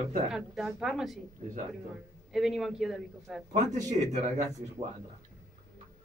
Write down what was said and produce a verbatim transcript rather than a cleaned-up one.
Per te. Al- dal Parma sì. Esatto. Primo anno. E venivo anch'io da Vicoferro. Quanti siete ragazzi in squadra?